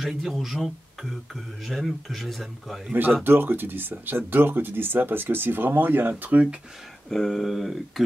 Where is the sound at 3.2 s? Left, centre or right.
Right.